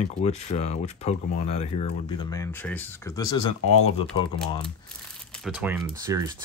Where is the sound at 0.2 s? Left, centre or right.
Centre.